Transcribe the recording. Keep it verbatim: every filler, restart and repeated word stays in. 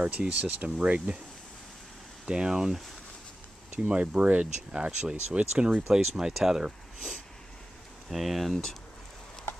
R T system rigged down to my bridge, actually. So it's gonna replace my tether. And